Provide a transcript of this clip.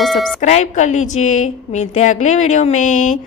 Subscribe कर लीजिए। मिलते हैं अगले वीडियो में।